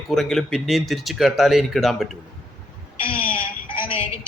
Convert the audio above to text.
മണിക്കൂറെങ്കിലും പിന്നെയും തിരിച്ച് കേട്ടാലേ എനിക്ക് ഇടാൻ പറ്റുള്ളൂ. അതെ.